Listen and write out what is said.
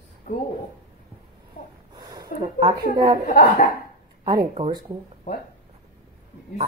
School. Well, actually, Dad, I didn't go to school. What?